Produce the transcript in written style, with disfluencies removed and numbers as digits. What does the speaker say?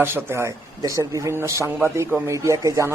হতে হয়। দেশের বিভিন্ন সাংবাদিক ও মিডিয়াকে জানানো।